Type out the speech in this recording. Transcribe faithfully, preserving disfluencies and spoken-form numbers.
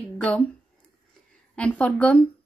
Gum, and for gum.